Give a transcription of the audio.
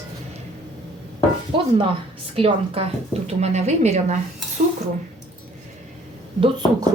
Одна склянка тут у мене виміряна цукру. До цукру.